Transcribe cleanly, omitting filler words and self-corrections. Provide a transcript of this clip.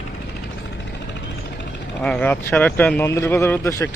আর রাত 8:30 নন্দের বাজার উদ্দেশ্যে।